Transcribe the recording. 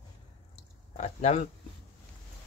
Hát nem.